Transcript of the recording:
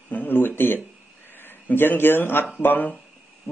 លួចទៀត។ អញ្ចឹងយើងអត់បង។